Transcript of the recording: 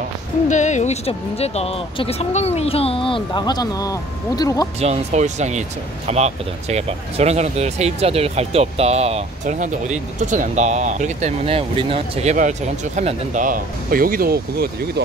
근데 여기 진짜 문제다. 저기 삼각맨션 나가잖아. 어디로 가? 이전 서울시장이 다 막았거든, 재개발. 저런 사람들 세입자들 갈 데 없다. 저런 사람들 어디 쫓아낸다. 그렇기 때문에 우리는 재개발 재건축 하면 안 된다. 여기도 그거거든. 여기도.